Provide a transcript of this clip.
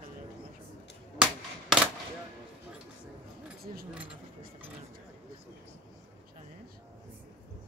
Ellos son más. ¿Sabes?